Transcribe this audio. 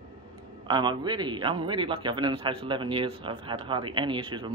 I'm really lucky. I've been in this house 11 years. I've had hardly any issues with